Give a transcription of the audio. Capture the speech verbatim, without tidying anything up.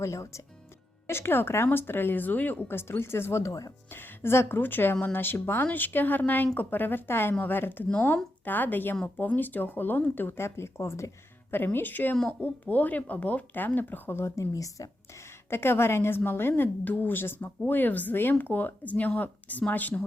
Мікроволновці. Кришки окремо стерилізую у каструльці з водою. Закручуємо наші баночки гарненько, перевертаємо вверх дном та даємо повністю охолонути у теплій ковдрі. Переміщуємо у погріб або в темне прохолодне місце. Таке варення з малини дуже смакує взимку, з нього смачно.